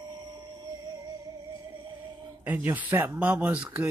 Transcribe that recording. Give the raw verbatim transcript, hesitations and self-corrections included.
And your fat mama's good.